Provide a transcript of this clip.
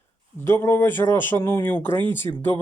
Доброго вечора, шановні українці. Доброго